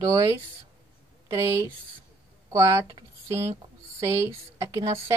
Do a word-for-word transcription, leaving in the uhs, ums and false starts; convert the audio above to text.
Dois, três, quatro, cinco, seis, aqui na sétima.